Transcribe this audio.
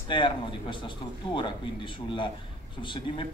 Esterno di questa struttura, quindi sul sedime.